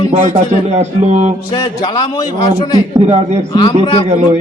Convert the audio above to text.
বলটা চলে আসলো, সে জ্বালাময়ী ভাষণে পৃথ্বীরাজ এফসি বেঁচে গেল।